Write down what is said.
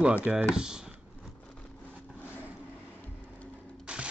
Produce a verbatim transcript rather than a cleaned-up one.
Luck, guys.